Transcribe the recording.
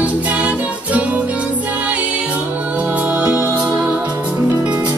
Kada.